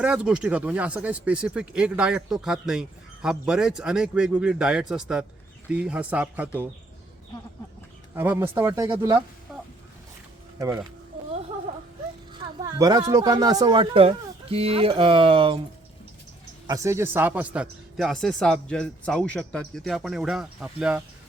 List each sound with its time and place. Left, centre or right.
0.0 s speech: centre
8.1 s speech: centre
9.5 s a sound: centre
10.6 s speech: centre
12.3 s speech: centre
16.6 s speech: centre